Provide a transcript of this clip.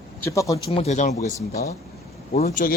집 앞 건축물 대장을 보겠습니다. 오른쪽에